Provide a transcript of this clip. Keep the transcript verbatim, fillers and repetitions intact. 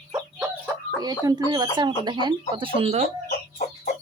এই টুনটুনির বাচ্চার মতো দেখেন কত সুন্দর।